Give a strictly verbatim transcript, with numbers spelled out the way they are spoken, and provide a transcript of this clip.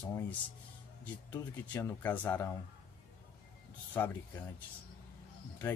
De tudo que tinha no casarão dos fabricantes.